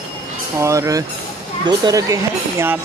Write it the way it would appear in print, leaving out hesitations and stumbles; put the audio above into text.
और दो तरह के हैं यहाँ।